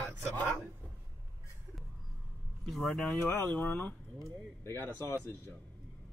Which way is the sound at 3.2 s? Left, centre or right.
Left.